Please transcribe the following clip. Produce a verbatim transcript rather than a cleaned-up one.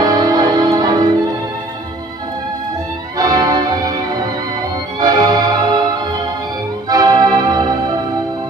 (no speech)